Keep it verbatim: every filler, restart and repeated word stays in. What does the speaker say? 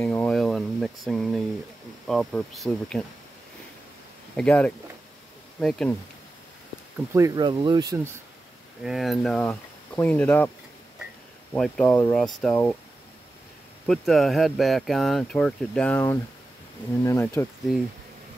Oil and mixing the all-purpose lubricant. I got it making complete revolutions and uh, cleaned it up, wiped all the rust out, put the head back on, torqued it down, and then I took the